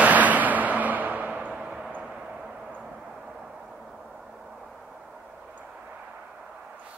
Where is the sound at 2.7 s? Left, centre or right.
Centre.